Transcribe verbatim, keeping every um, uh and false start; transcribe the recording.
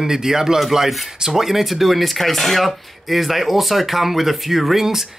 The Diablo blade. So what you need to do in this case here is they also come with a few rings.